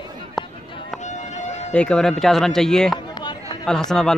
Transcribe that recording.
एक ओवर में 50 रन चाहिए अल हसना वालों।